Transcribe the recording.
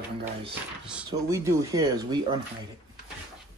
Guys. So what we do here is we unhide it.